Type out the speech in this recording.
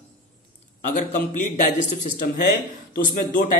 अगर complete digestive system है तो उसमें दो टाइप।